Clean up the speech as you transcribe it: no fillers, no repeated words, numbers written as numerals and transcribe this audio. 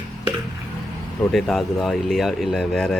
Rotate ஆகுதா இல்லையா, இல்லை வேறு.